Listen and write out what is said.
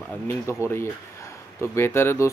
Earning तो हो रही है, तो बेहतर है दोस्तों।